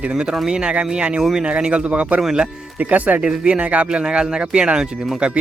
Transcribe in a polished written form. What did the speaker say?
तर मित्रांनो, मी नाही का, मी आणि ओमी नाही का निघालतो बघा परभणीला. ते कशासाठी? ते नाही का आपल्याला नाही का आज नाही का पेंड आणायची होती. मग काय.